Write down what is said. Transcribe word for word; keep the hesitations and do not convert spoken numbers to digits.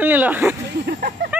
Nila.